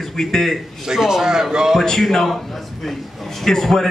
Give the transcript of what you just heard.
We did. Take your time, God. But you know, it's what